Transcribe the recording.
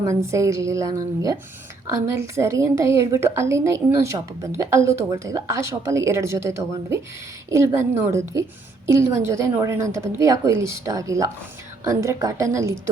ಮನಸ್ಸೇ ಇರಲಿಲ್ಲ ನನಗೆ. ಆಮೇಲೆ ಸರಿ ಅಂತ ಹೇಳಿಬಿಟ್ಟು ಅಲ್ಲಿಂದ ಇನ್ನೊಂದು ಶಾಪಿಗೆ ಬಂದ್ವಿ. ಅಲ್ಲೂ ತೊಗೊಳ್ತಾಯಿದ್ವಿ. ಆ ಶಾಪಲ್ಲಿ ಎರಡು ಜೊತೆ ತೊಗೊಂಡ್ವಿ. ಇಲ್ಲಿ ಬಂದು ನೋಡಿದ್ವಿ. ಇಲ್ಲಿ ಒಂದು ಜೊತೆ ನೋಡೋಣ ಅಂತ ಬಂದ್ವಿ, ಯಾಕೋ ಇಲ್ಲಿ ಇಷ್ಟ ಆಗಿಲ್ಲ. ಅಂದರೆ ಕಾಟನಲ್ಲಿತ್ತು.